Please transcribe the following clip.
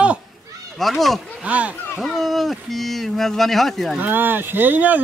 পারবো? হ্যাঁ। ও কি মেজবানি হয়েছে। হ্যাঁ, সেই।